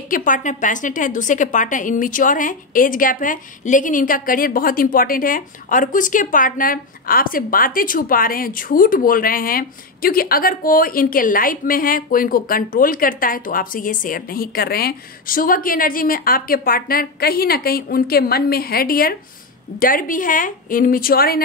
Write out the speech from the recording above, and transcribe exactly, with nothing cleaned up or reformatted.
के partner passionate है, दूसरे के पार्टनर इनमेच्योर हैं, एज गैप है, लेकिन इनका करियर बहुत इंपॉर्टेंट है। और कुछ के पार्टनर आपसे बातें छुपा रहे हैं, झूठ बोल रहे हैं, क्योंकि अगर कोई इनके लाइफ में है, कोई इनको कंट्रोल करता है तो आपसे ये शेयर नहीं कर रहे हैं। सुबह की एनर्जी में आपके पार्टनर कहीं ना कहीं उनके मन में है डियर, डर भी है, इनमेच्योर।